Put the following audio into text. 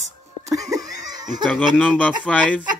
It a go number 5.